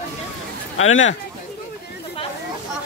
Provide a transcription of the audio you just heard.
Ano na?